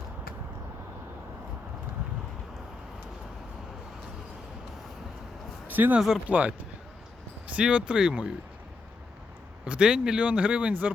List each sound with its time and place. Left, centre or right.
5.6 s speech: right; by 8.3 s centre
9.6 s speech: centre